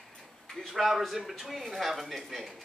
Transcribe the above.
These routers in between have a nickname.